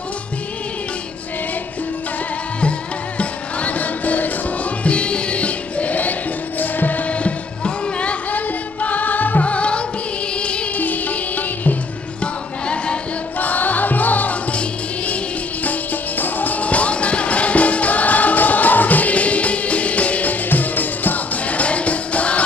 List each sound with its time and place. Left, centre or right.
3.2 s music: left
4.8 s music: left
8.3 s music: left
10.8 s music: left
12.2 s music: left
13.4 s music: left
14.5 s music: left
15.6 s music: left
20.4 s music: left